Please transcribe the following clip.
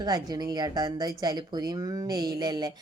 കജ്ജണില്ല കേട്ടോ. എന്താ വെച്ചാൽ പൊരിയും വെയിലല്ലേ.